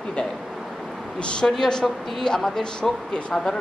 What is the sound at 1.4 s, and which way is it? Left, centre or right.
Speech, left.